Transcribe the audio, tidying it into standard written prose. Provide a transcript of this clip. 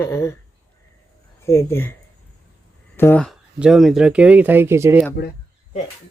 તો જો મિત્રો, કેવી થઈ ખીચડી આપણે?